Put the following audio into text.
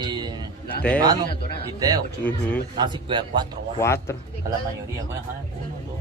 Teo. Mano y Teo. Así que cuatro. Cuatro. A la mayoría, pues, ajá, uno, dos.